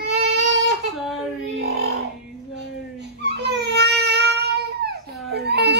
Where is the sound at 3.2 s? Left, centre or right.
Right.